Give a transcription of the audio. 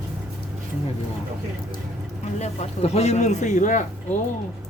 ทำไงดีวะ มันเลือกฟอส แต่เขายืน14,000ด้วยอ่ะ โอ้